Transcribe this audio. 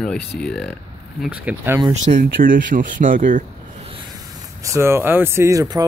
Really see that. Looks like an Emerson traditional snugger. So I would say these are probably